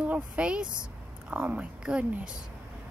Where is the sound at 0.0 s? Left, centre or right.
Centre.